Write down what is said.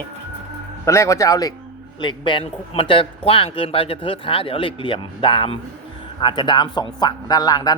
ตอนแรกว่าจะเอาเหล็กแบนมันจะกว้างเกินไปจะเทอะทะเดี๋ยวเหล็กเหลี่ยมดาม อาจจะดามสองฝั่งด้านล่างด้าน